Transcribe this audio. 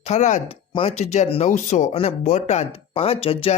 થરાદ 5900 અને બોટાદ 5000.